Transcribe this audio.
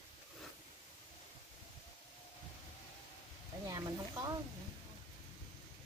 Ở nhà mình không có.